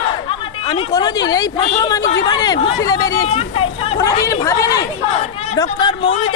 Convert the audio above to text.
আমি কোনোদিন, এই প্রথম আমি জীবনে মিছিলে বেরিয়েছি, কোনোদিন ভাবিনি ডক্টর মৌমিতা।